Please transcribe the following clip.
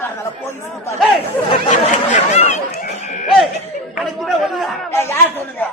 அதனால போலீஸ் கூத்தாடு. ஏய், அனைத்துமே ஒண்ணுதான். ஏய், யார் சொல்லுங்க?